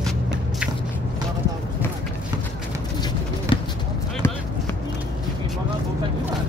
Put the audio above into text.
Makatapos naman. Mga butan.